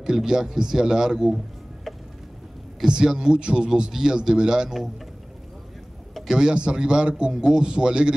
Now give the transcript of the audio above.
Que el viaje sea largo, que sean muchos los días de verano, que veas arribar con gozo alegre.